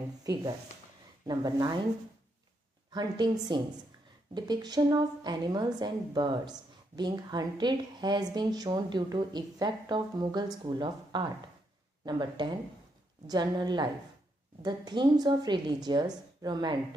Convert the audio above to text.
Figures. Number 9. Hunting scenes. Depiction of animals and birds being hunted has been shown due to effect of Mughal school of art. Number 10. General life. The themes of religious, romantic.